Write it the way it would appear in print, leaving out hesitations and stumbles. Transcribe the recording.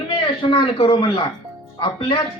में स्नान करो म्हणला. आपल्याच.